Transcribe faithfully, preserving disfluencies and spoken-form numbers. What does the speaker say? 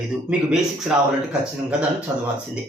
మీకు బేసిక్స్ రావాలంటే ఖచ్చితంగా దాన్ని చదవాల్సిందే.